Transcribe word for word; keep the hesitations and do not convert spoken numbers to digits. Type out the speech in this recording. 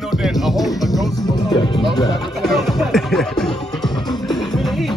No, then a whole a ghost.